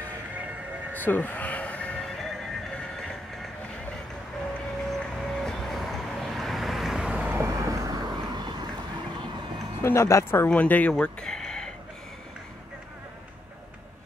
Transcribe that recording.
So not bad for one day of work.